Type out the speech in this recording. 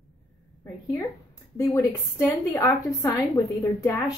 Right here. They would extend the octave sign with either dash